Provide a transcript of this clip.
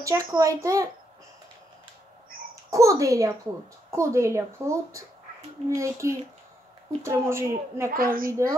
Очекувајте ко daily upload, ко daily upload, бидејќи утре може некое видео.